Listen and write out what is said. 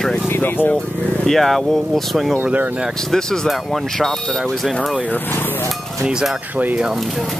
The whole, yeah, we'll swing over there next. This is that one shop that I was in earlier, and he's actually